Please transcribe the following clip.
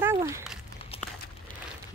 Agua.